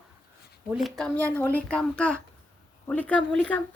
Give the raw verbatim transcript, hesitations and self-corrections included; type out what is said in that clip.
Huli cam yan, huli cam ka. Huli cam, huli cam.